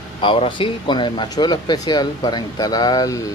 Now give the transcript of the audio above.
Ahora sí, con el machuelo especial para instalar